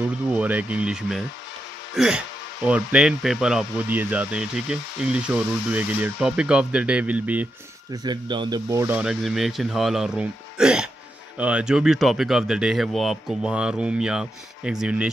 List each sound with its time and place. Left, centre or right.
0.3 s speech: centre
7.9 s speech: centre